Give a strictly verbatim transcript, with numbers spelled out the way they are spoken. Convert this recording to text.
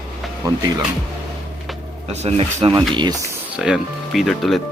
Konti lang. Tapos the next naman is, so ayan, feeder ulit.